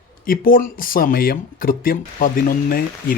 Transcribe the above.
ഇപ്പോൾ സമയം കൃത്യം 11:20.